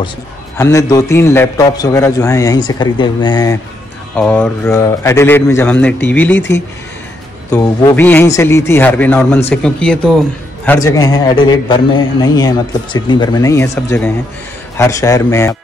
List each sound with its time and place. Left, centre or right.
0.6 s a man's voice: centre
4.1 s a man's voice: centre
7.5 s a man's voice: centre